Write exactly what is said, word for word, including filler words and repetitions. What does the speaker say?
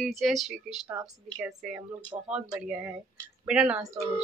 जय श्री कृष्ण। आप सभी कैसे हैं? हम लोग बहुत बढ़िया है। मेरा नाश्ता हो।